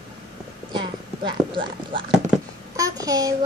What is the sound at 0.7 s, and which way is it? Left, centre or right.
Clip-clop, centre.